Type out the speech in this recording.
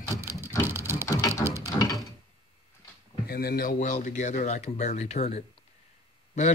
And then they'll weld together and I can barely turn it. But